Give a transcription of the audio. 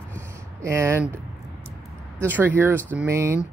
And this right here is the main.